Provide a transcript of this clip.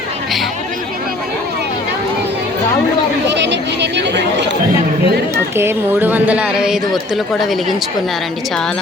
Okay, 365 ఒత్తులు కూడా వెలిగించుకున్నారండి చాలా.